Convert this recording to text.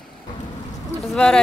Разворачивай.